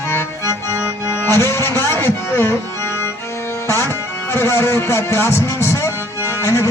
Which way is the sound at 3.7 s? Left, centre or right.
Left.